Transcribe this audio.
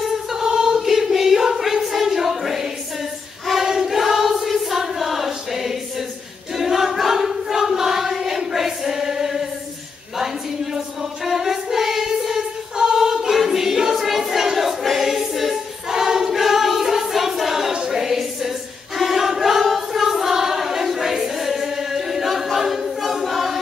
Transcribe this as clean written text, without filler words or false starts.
Oh, give me your prints and your graces, and girls with sunflower faces, do not run from my embraces. Vines in your small trellis places, oh, give me your prints and your graces, and girls with sunflower faces, do not run from my embraces. Do not run from my